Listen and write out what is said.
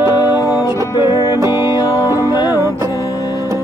Won't you bury me on the mountain?